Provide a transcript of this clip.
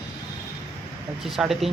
त्याची 3.5.